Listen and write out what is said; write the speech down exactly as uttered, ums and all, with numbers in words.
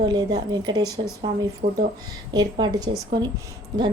లేదా వెంకటేశ్వర స్వామి ఫోటో ఏర్పాటు చేసుకొని.